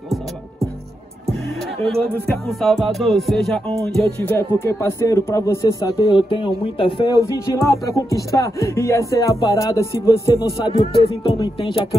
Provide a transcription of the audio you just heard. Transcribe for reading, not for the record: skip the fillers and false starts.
Eu vou buscar um salvador, seja onde eu tiver, porque parceiro, pra você saber, eu tenho muita fé. Eu vim de lá pra conquistar, e essa é a parada. Se você não sabe o peso, então não entende a